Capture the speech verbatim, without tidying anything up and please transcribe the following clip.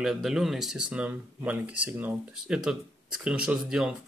Отдаленный, естественно, маленький сигнал. То есть этот скриншот сделан.